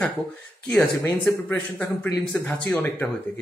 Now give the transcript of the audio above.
থাকো, কি আছে মেইনসের প্রিপারেশন তো এখন প্রিলিমসের ধাঁচই অনেকটা হয়ে থাকে।